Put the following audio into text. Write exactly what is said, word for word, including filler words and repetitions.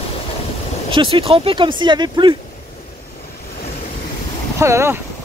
Je suis trempé comme s'il n'y avait plus. Oh là là.